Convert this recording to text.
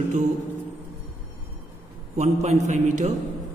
To 1.5 meter.